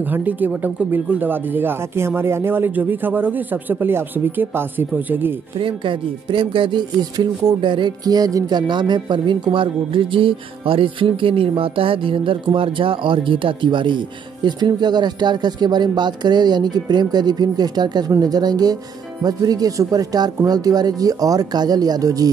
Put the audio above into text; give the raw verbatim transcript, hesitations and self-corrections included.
घंटी के बटन को बिल्कुल दबा दीजिएगा ताकि हमारे आने वाली जो भी खबर होगी सबसे पहले आप सभी के पास ही पहुंचेगी। प्रेम कैदी प्रेम कैदी इस फिल्म को डायरेक्ट किए हैं जिनका नाम है प्रवीण कुमार गुडरी जी और इस फिल्म के निर्माता है धीरेन्द्र कुमार झा और गीता तिवारी। इस फिल्म के अगर स्टार कास्ट के बारे में बात करें यानी कि प्रेम कैदी फिल्म के स्टार कास्ट में नजर आएंगे भोजपुरी के सुपरस्टार कुणाल तिवारी जी और काजल यादव जी।